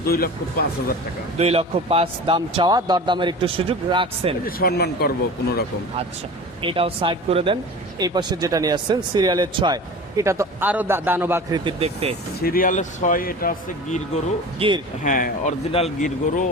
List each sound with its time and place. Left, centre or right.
0.0 s speech: left
1.4 s speech: right
4.4 s speech: left
6.6 s speech: right
12.4 s speech: left
14.6 s speech: right
15.0 s speech: left